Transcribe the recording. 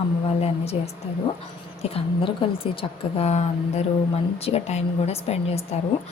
అమ్మ వాళ్ళే అన్నీ చేస్తారు. ఇక అందరూ కలిసి చక్కగా అందరూ మంచిగా టైం కూడా స్పెండ్ చేస్తారు.